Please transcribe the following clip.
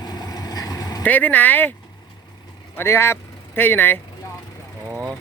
เทที่ไหน สวัสดีครับ เทอยู่ไหน อ๋อ